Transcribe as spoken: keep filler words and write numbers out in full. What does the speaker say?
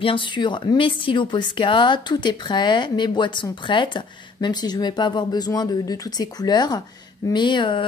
Bien sûr, mes stylos Posca, tout est prêt, mes boîtes sont prêtes, même si je ne vais pas avoir besoin de, de toutes ces couleurs. Mais euh,